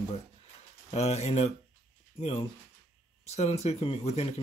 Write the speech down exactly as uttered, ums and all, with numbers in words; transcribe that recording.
But uh, end up, you know, selling to the commu- within the community.